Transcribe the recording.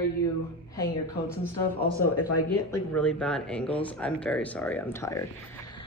You hang your coats and stuff. Also, if I get like really bad angles, I'm very sorry, I'm tired.